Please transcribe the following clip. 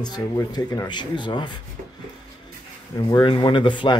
So we're taking our shoes off. And we're in one of the flats.